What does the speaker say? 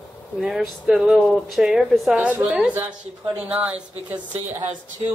And there's the little chair beside the bed. This room is actually pretty nice because, see, it has two